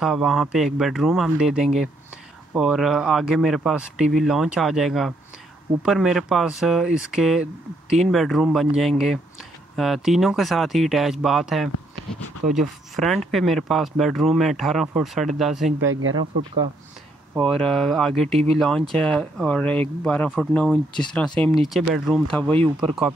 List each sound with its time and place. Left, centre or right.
0.0 s speech: centre
15.9 s speech: right
17.3 s speech: centre
22.6 s speech: centre